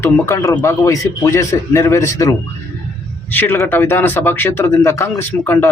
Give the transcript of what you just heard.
ಮುಖಂಡರು ಭಾಗವಹಿಸಿ ಪೂಜೆ ನೆರವೇರಿಸಿದರು. ಶಿಡ್ಲಘಟ್ಟ ವಿಧಾನಸಭಾ ಕ್ಷೇತ್ರದಿಂದ ಕಾಂಗ್ರೆಸ್ ಮುಖಂಡ.